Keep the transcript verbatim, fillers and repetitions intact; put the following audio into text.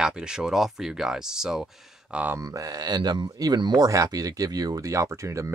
Happy to show it off for you guys. So, um, and I'm even more happy to give you the opportunity to